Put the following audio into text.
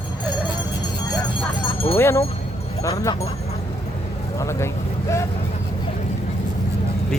Oo, yan oh. Tarlac oh. Nakalagay.